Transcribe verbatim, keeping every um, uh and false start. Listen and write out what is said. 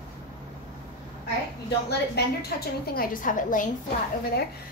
All right, you don't let it bend or touch anything. I just have it laying flat over there.